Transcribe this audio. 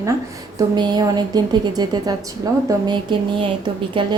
না। তো মেয়ে অনেক দিন থেকে যেতে চাচ্ছিল, তো মেয়েকে নিয়ে এই তো বিকালে।